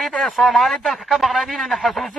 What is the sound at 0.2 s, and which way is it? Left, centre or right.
A man's voice, centre.